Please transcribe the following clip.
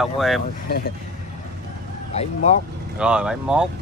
Của em? 71. Rồi 71.